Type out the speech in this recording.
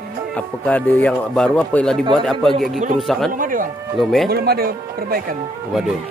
Apakah ada yang baru, apa yang dibuat, apa lagi kerusakan? Belum ada, Bang. Belum ya? Belum ada perbaikan. Belum ada.